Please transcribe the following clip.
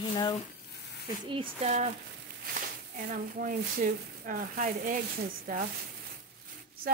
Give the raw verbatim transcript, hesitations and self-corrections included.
You know, it's Easter, and I'm going to uh, hide eggs and stuff. So.